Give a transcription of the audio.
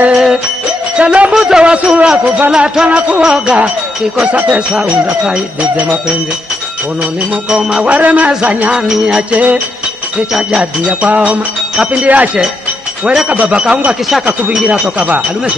Chalo mudzo wa sura, kuvala na kuoga, kikosa pesa undafaididze mapenzi? Uno ni mukoma waremeza nyani ache, richa jadi ya kwaoma. Kapindi ache, were kababa kaunga kisha kakuvingira toka ba alume.